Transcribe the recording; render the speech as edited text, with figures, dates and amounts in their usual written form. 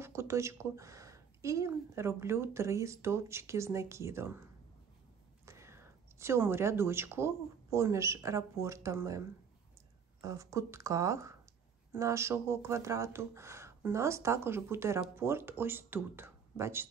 В куточку і роблю 3 стовпчики з накидом. В цьому рядочку поміж рапортами в кутках нашого квадрату у нас також буде рапорт ось тут. Бачите?